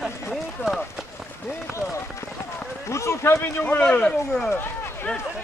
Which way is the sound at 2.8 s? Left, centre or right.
Left.